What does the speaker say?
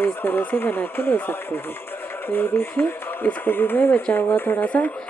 इस तरह से बना के ले सकते हैं। तो ये देखिए, इसको भी मैं बचा हुआ थोड़ा सा।